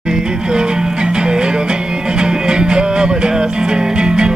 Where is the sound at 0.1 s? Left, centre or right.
Right.